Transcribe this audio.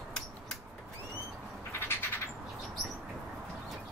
(no speech)